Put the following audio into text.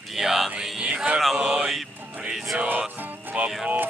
Пьяный и хромой придет Попов.